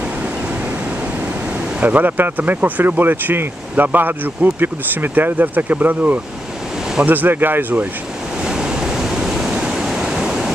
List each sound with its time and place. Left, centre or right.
1.8 s speech: right
8.5 s pink noise: centre